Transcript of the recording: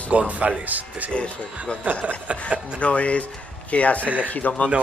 González. Eso es, González. No es que has elegido.